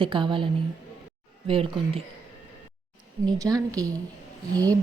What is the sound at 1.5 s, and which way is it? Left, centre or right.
Speech, right.